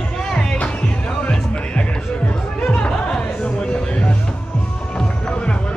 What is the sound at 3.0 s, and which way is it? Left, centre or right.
Chatter, centre.